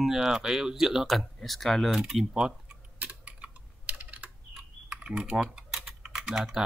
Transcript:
Cái dữ liệu nó cần sklearn import data.